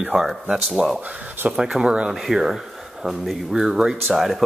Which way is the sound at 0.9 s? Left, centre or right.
Right.